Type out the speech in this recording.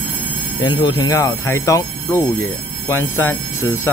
沿途停靠台东、鹿野、关山、池上。